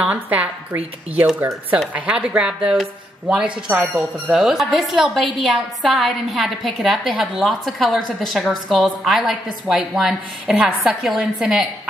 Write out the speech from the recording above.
Non-fat Greek yogurt. So I had to grab those. Wanted to try both of those. This little baby outside and had to pick it up. They had lots of colors of the sugar skulls. I like this white one. It has succulents in it.